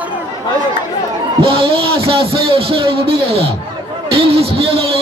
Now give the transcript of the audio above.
Waxaa loo aasaasay oo sharcigu dhigaya in xisbiyada.